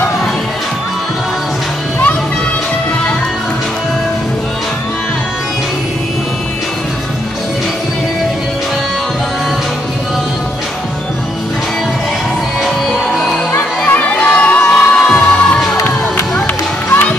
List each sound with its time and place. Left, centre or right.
13.6 s crowd: left